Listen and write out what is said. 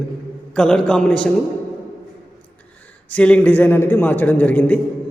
Colour combination, ceiling design అనేది మార్చడం జరిగింది.